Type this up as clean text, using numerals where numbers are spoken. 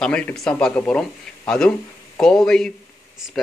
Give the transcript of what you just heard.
சமையல் டிப்ஸ் தான் பார்க்க போகிறோம். அதுவும் கோவை.